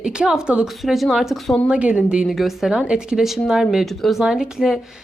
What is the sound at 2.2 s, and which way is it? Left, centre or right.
Speech, centre.